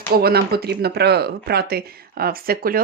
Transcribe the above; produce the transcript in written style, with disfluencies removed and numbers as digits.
Обов'язково нам потрібно прати все кольорове.